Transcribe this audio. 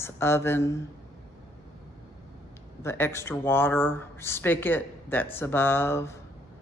Oven, the extra water spigot that's above.